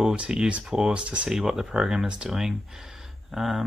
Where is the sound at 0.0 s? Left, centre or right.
Right.